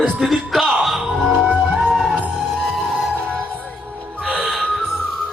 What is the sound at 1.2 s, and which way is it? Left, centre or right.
Music, centre.